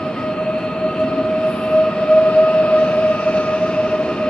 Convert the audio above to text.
(no speech)